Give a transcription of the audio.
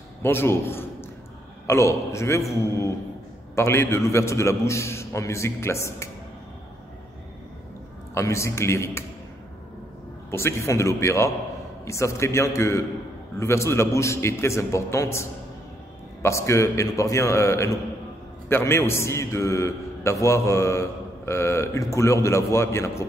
Bonjour. Alors, je vais vous parler de l'ouverture de la bouche en musique classique, en musique lyrique. Pour ceux qui font de l'opéra, ils savent très bien que l'ouverture de la bouche est très importante parce qu'elle nous permet aussi d'avoir une couleur de la voix bien appropriée.